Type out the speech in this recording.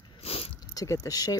To get the shape.